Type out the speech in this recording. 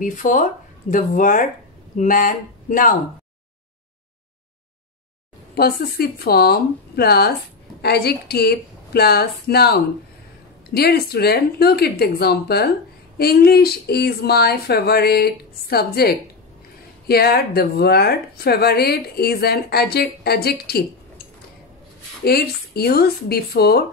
Before the word man noun. Possessive form plus adjective plus noun. Dear student, look at the example. English is my favorite subject. Here the word favorite is an adjective. It's used before